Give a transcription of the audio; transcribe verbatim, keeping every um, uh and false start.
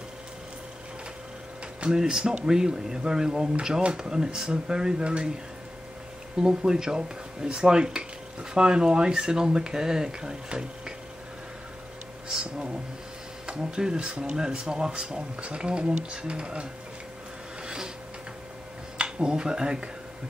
I mean, it's not really a very long job, and it's a very, very lovely job. It's like the final icing on the cake, I think. So I'll do this one, I'll make this my last one, because I don't want to uh, over egg the